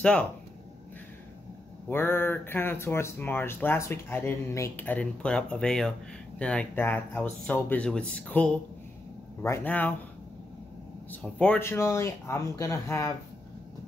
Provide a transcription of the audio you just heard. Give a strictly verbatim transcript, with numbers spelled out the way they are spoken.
So, we're kind of towards the March. Last week I didn't make, I didn't put up a video, thing like that. I was so busy with school right now. So unfortunately, I'm gonna have to